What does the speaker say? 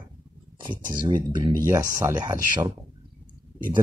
في التزويد بالمياه الصالحة للشرب. إذا.